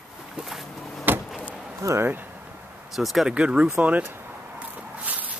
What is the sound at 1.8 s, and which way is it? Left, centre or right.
Speech, right.